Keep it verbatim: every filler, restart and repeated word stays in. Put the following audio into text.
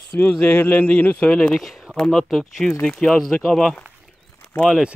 Suyun zehirlendiğini söyledik, anlattık, çizdik, yazdık ama maalesef.